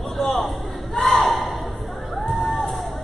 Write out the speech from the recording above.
Blue ball.